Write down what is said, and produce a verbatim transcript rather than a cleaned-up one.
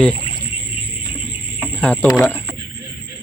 หาโตละ.